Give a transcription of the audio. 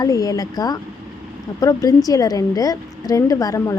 ஏலக்காய், அப்புறம் பிரிஞ்சி இலை 2, 2 வரமிளகா.